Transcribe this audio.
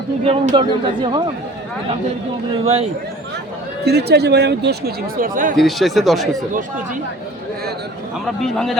তুই কেমন দর দাম চাচ্ছি এখন? দাম চাইলে কি মতো ভাই? 30 চাইছে ভাই, আমি দোষ করছি, বুঝতে পারছেন? 30 চাইছে, 10 করছে। দোষ করছি, আমরা 20 ভাঙে।